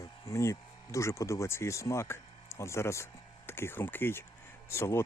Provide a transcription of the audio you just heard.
Мені дуже подобається її смак. От зараз такий хрумкий, солодкий.